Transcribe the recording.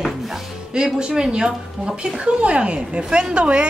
입니다. 여기 보시면요, 뭔가 피크 모양의 펜더의.